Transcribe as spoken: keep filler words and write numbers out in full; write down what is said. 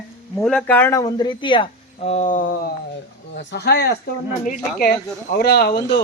ಮೂಲ ಕಾರಣ ಒಂದು ರೀತಿಯ ಆ, ಸಹಾಯ ಹಸ್ತವನ್ನ ನೀಡಲಿಕ್ಕೆ ಅವರ ಒಂದು.